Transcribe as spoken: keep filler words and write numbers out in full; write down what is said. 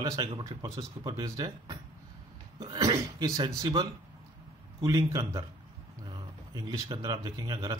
है, psychrometric process के ऊपर बेस्ड है कि सेंसिबल कूलिंग के अंदर, इंग्लिश के अंदर आप देखेंगे गलत।